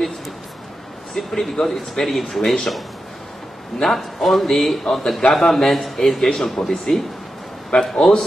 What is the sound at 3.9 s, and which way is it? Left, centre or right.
A man's voice, centre.